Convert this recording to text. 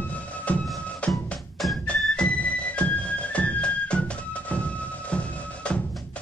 (no speech)